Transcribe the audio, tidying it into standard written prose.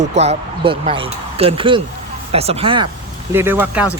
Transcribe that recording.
กว่าเบิกใหม่เกินครึ่ง แต่สภาพเรียกได้ว่า